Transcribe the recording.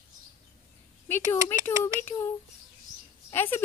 मिठू मिठू मिठू ऐसे।